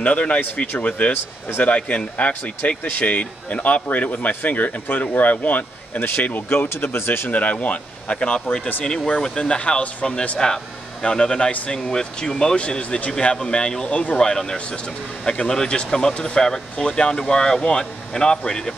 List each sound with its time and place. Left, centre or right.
0.0 s speech: left
6.7 s speech: left
7.2 s speech: left
14.1 s speech: centre